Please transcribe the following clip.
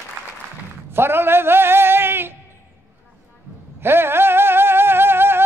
Faroles de